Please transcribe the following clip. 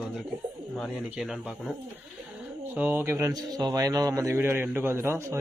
வந்திருக்கு. மாதிரி அன்றைக்கி என்னன்னு பார்க்கணும். So okay friends, so final நம்ம இந்த வீடியோட எண்டுக்கு வந்துட்டோம். ஸோ.